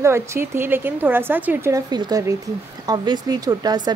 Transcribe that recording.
अच्छी थी, लेकिन थोड़ा सा चिड़चिड़ा फील कर रही थी। ऑब्वियसली छोटा सा।